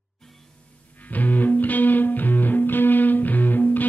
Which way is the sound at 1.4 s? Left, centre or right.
Left.